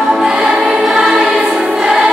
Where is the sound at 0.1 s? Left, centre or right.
Centre.